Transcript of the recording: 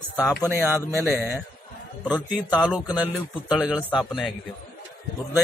ಸ್ಥಾಪನೆ ಆದಮೇಲೆ ಪ್ರತಿ ತಾಲೂಕಿನಲ್ಲಿ ಪುತ್ಥಳಿಗಳ ಸ್ಥಾಪನೆ ಆಗಿದೆ.